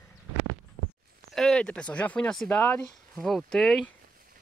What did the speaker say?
Eita, pessoal, já fui na cidade, voltei.